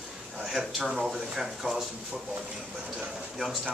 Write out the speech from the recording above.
Had a turnover that kind of caused him the football game, but Youngstown.